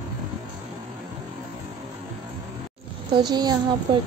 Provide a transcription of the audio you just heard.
तो जी यहाँ पर।